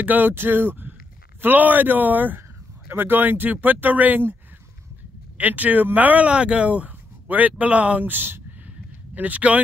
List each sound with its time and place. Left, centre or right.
0.0 s speech: right
5.4 s speech: right